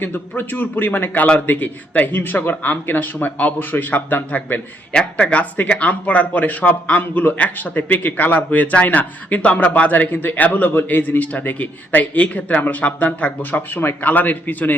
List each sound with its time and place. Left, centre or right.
0.0 s a man's voice: left